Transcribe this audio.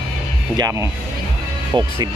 ยำ60